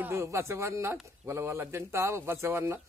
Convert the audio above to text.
బసవన్న, ఉలవల తింటావు బసవన్న.